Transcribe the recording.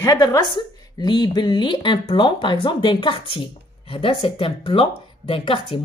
هذا الرسم اللي يبان لي un plan par exemple d'un quartier. هذا c'est un plan d'un quartier.